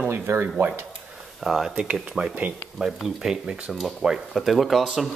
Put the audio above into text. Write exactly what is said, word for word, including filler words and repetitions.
Very white. Uh, I think it's my paint, my blue paint makes them look white, but they look awesome.